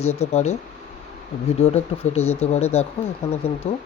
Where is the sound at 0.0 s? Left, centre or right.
Left.